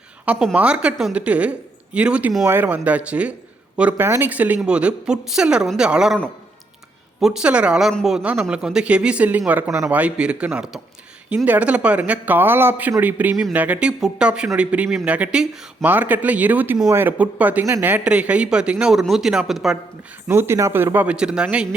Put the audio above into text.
அப்போ மார்க்கெட் வந்துட்டு 23,000 வந்தாச்சு. ஒரு பேனிக் செல்லிங் போது புட் செல்லர் வந்து அலறணும். புட் செல்லர் அலறும் போது தான் நம்மளுக்கு வந்து ஹெவி செல்லிங் வரக்குண்டான வாய்ப்பு இருக்குன்னு அர்த்தம். இந்த இடத்துல பாருங்கள், கால் ஆப்ஷனுடைய premium negative, put ஆப்ஷனுடைய premium negative. மார்க்கெட்டில் 23,000 புட் பார்த்தீங்கன்னா நேற்றைய ஹை பார்த்தீங்கன்னா ஒரு 140 ரூபாய் வச்சுருந்தாங்க.